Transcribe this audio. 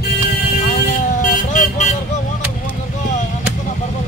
Driver phone करको, owner phone करको।